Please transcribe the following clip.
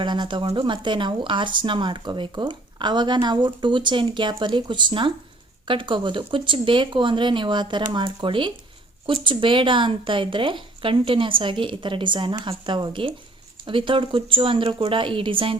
ಗಳನ್ನು ತಗೊಂಡು ಮತ್ತೆ ನಾವು ಆರ್ಚ್ನ ಮಾಡ್ಕೋಬೇಕು. ಆವಾಗ ನಾವು 2 ಚೈನ್ ಗ್ಯಾಪಲ್ಲಿ ಕುಚ್ಚನ್ನ ಕಟ್ಕೋಬೋದು. ಕುಚ್ಚು ಬೇಕು ಅಂದರೆ ನೀವು ಆ ಥರ ಮಾಡ್ಕೊಳ್ಳಿ. ಕುಚ್ಚು ಬೇಡ ಅಂತ ಇದ್ದರೆ ಕಂಟಿನ್ಯೂಸ್ ಆಗಿ ಈ ಥರ ಡಿಸೈನ್ನ ಹಾಕ್ತಾ ಹೋಗಿ. ವಿತೌಟ್ ಕುಚ್ಚು ಅಂದರೂ ಕೂಡ ಈ ಡಿಸೈನ್.